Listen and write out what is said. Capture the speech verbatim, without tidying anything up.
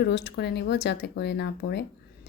Roast করে নিব যাতে করে না পড়ে।